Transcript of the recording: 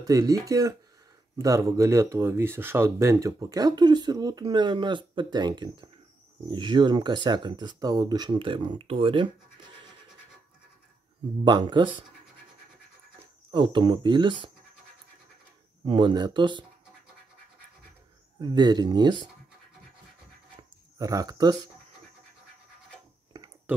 Tai likę, dar va galėtų va visi šaut bent jau po 4 ir būtume mes patenkinti. Žiūrim, ką sekantis tavo 200 mum turi. Bankas, automobilis, monetos, vėrinys, raktas.